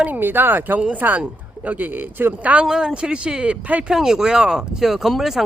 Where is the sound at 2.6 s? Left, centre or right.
Centre.